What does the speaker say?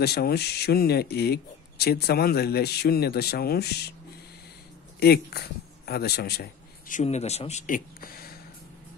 0.01 छेद समान झालेला आहे 0.1, हा दशांश आहे 0.1.